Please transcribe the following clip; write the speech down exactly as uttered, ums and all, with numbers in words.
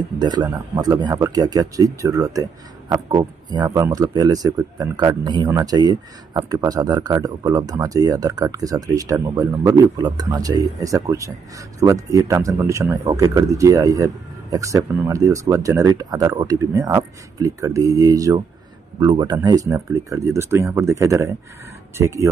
देख लेना, मतलब यहाँ पर क्या क्या चीज़ जरूरत है आपको। यहाँ पर मतलब पहले से कोई पैन कार्ड नहीं होना चाहिए, आपके पास आधार कार्ड उपलब्ध होना चाहिए, आधार कार्ड के साथ registered mobile number भी उपलब्ध होना चाहिए, ऐसा कुछ है। उसके बाद ये terms and condition में ओके कर दीजिए, I have accept में मार दीजिए। उसके बाद generate Aadhaar O T P में आप क्लिक कर दीजिए, ये जो ब्लू बटन है इसमें आप क्लिक कर दीजिए। दोस्तों यहाँ पर दिखाई दे रहा है चेक your.